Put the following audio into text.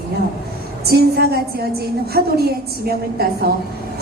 진사가 지어진 화도리의 지명을 따서.